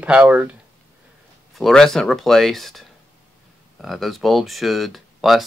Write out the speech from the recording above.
Powered, fluorescent replaced. Those bulbs should last.